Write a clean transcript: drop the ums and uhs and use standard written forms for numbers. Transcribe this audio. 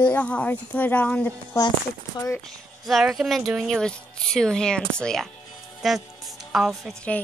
Really hard to put on the plastic part, so I recommend doing it with two hands. So yeah, that's all for today.